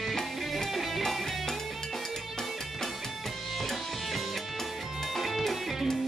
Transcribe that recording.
(no speech)